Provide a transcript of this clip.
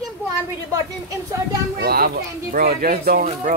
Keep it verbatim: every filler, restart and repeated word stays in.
Him go on with it, but him, him so damn Well, I've, bro, just don't, bro.